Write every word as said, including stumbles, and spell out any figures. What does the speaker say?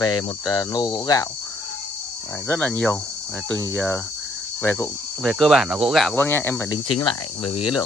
Về một lô gỗ gạo rất là nhiều, tùy về về cơ bản là gỗ gạo các bác nhé, em phải đính chính lại bởi vì cái lượng.